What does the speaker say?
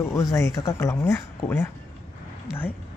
Độ dày các lóng nhé cụ nhé. Đấy.